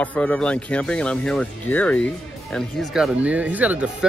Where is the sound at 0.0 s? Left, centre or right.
Centre.